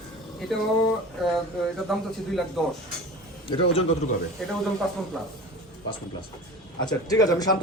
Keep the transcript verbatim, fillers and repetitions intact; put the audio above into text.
এটাও আহ, এটার দাম চাচ্ছি দুই লাখ দশ। এটা ওজন কতটুকু হবে? এটা ওজন পাঁচ মণ প্লাস। পাঁচ মণ প্লাস। আচ্ছা ঠিক আছে, আমি শান্ত।